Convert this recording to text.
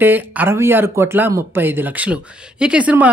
66 కోట్ల 35 లక్షలు. ఇక ఈ సినిమా.